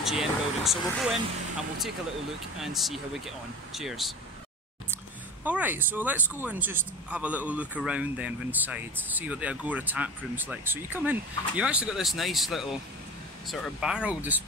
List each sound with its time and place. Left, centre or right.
0.0 s speech: centre
2.6 s speech: centre